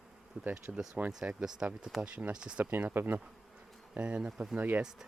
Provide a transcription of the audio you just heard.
Tutaj jeszcze do słońca jak dostawi, to 18 stopni na pewno jest.